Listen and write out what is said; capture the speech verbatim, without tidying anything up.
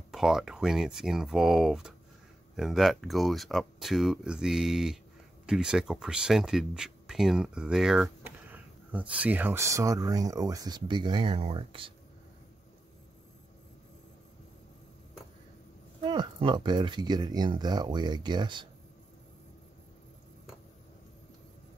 pot when it's involved. And that goes up to the duty cycle percentage pin there. Let's see how soldering with this big iron works. Ah, not bad if you get it in that way, I guess.